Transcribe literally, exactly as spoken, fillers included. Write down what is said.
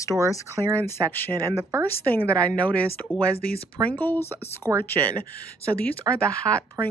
Store's clearance section, and the first thing that I noticed was these Pringles Scorchin'. So these are the hot Pringles.